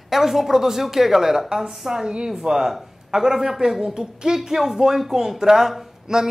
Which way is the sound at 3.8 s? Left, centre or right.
Right.